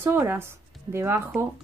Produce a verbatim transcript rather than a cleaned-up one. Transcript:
Horas debajo.